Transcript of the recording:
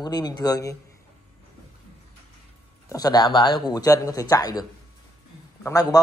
Cứ đi bình thường chứ. Cháu sẽ đảm bảo cho cụ chân có thể chạy được. Năm nay cụ bao